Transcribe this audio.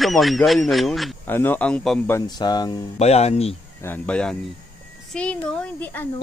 Sa mangga, yun na yun. Ano ang pambansang bayani? Ayan, bayani. Sino? Hindi ano?